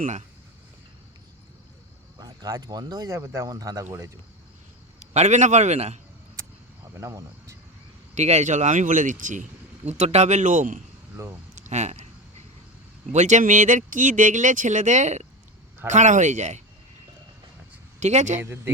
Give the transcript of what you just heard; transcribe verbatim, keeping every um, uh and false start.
না। কাজ বন্ধ হয়ে যাবে তেমন ধাঁধা করেছো। পারবে না, পারবে না? হবে না মনে হচ্ছে। ঠিক আছে, চলো আমি বলে দিচ্ছি। উত্তরটা হবে লোম। লোম। হ্যাঁ, বলছে মেয়েদের কি দেখলে ছেলেদের খাড়া হয়ে যায়। আচ্ছা। ঠিক আছে। মেয়েদের।